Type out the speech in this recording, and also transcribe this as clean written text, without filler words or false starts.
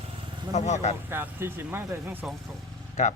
มันมี พอๆกัน โอกาสที่สิมาได้ทั้งสองตัว ครับ